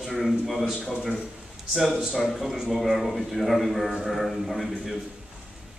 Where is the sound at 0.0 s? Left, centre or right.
Centre.